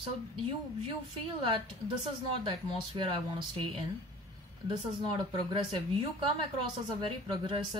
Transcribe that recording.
So you feel that this is not the atmosphere I want to stay in. This is not a progressive. You come across as a very progressive.